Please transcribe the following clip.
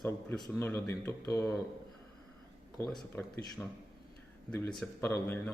Став плюс 0,1, тобто колеса практично дивляться паралельно.